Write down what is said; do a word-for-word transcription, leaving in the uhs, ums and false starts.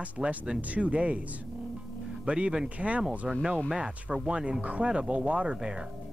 Less than two days. But even camels are no match for one incredible water bear.